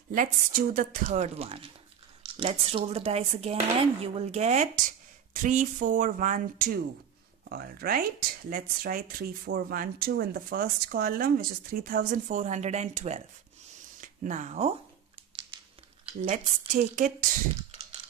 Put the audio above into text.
Let's do the third one. Let's roll the dice again. You will get 3, 4, 1, 2. All right, let's write 3, 4, 1, 2 in the first column, which is 3,412. Now, let's take it.